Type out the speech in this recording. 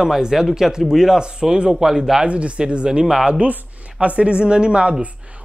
Mais é do que atribuir ações ou qualidades de seres animados a seres inanimados.